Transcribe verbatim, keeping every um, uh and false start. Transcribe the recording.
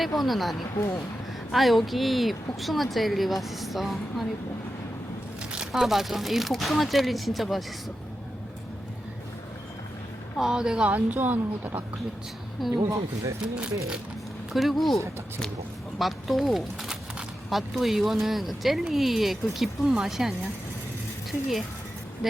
하리보는 아니고. 아, 여기 복숭아 젤리 맛있어. 하리보. 아, 맞아. 이 복숭아 젤리 진짜 맛있어. 아, 내가 안 좋아하는 거다, 라크리츠. 이건 좀 근데 생긴 게 그리고 살짝 징그러. 맛도 맛도 이거는 젤리의 그 깊은 맛이 아니야. 특이해.